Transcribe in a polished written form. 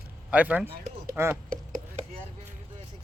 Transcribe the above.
Hi friends. हाँ।